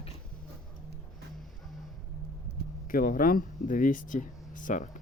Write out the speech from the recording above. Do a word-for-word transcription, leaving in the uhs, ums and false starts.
Кілограм двісті сорок.